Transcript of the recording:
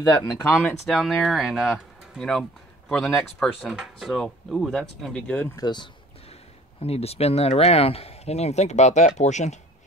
That in the comments down there, and you know, for the next person. So, ooh, that's gonna be good because I need to spin that around. Didn't even think about that portion.